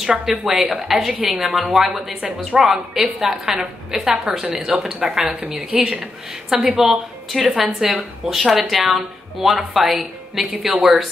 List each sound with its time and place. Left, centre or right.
0.0 s a woman's voice: centre
6.8 s speech: centre